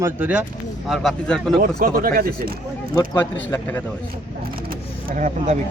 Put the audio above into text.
মাস ধরে আর বাতিজার কোনো খোঁজ খবর পাইতেছি না। মোট 35 লাখ টাকা দেওয়া হয়েছে। এখন আপনার দাবি?